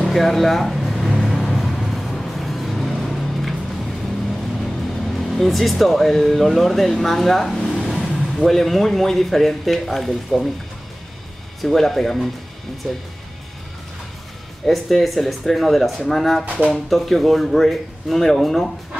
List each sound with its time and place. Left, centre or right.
0.0 s speech: centre
0.9 s vehicle: centre
4.3 s speech: centre
7.8 s vehicle: centre
8.4 s speech: centre
11.6 s speech: centre
14.7 s speech: centre
16.4 s speech: right
16.9 s speech: centre